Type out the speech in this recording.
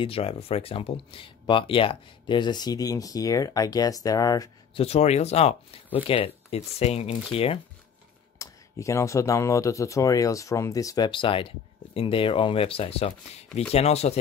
Driver, for example. But yeah, there's a CD in here. I guess there are tutorials. Oh, look at it. It's saying in here. You can also download the tutorials from this website, in their own website. So we can also take